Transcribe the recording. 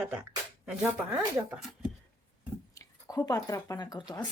आता झोपा, हा झोपा. खूप आत्रापणा करतो. असं.